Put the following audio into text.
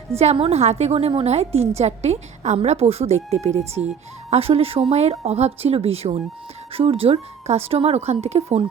যেমন হাতে গোনে মনে হয় 3-4টে আমরা পশু দেখতে পেরেছি। আসলে সময়ের অভাব ছিল ভীষণ। সূর্যর কাস্টমার ওখান থেকে ফোন।